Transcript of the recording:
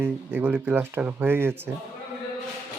এগুলি প্লাস্টার হয়ে গেছে।